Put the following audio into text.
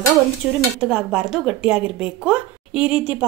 ಒಂದು ಚೂರು ಮೆತ್ತಗಾಗಬಾರ್ದು, ಗಟ್ಟಿಯಾಗಿರಬೇಕು. ಈ ರೀತಿ.